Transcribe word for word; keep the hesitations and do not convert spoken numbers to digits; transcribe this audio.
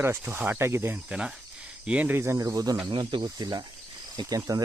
ಅಷ್ಟು ಹಾಟಾಗಿದೆ ಅಂತನಾ, ಏನು ರೀಸನ್ ಇರ್ಬೋದು ನನಗಂತೂ ಗೊತ್ತಿಲ್ಲ. ಯಾಕೆಂತಂದರೆ.